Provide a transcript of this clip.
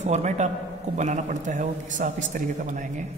Format आपको बनाना पड़ता है वो पीस आप इस तरीके का बनाएंगे।